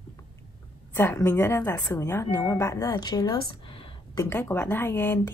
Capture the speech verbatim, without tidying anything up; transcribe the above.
Giả, mình sẽ đang giả sử nhá, nếu mà bạn rất là jealous, tính cách của bạn rất hay ghen.